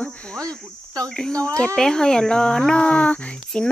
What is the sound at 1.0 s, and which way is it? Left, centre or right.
Speech, centre.